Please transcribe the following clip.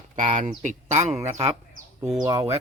การติดตั้งนะครับ ตัวแว็ก